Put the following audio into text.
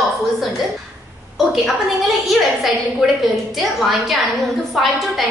Offers ഉണ്ട്. Okay, അപ്പൊ നിങ്ങൾ ഈ വെബ്സൈറ്റിൽ കൂടെ കയറിയിട്ട് വാങ്ങിക്കുകയാണെങ്കിൽ നിങ്ങൾക്ക് 5 to 10